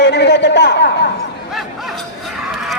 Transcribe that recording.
8వ జత.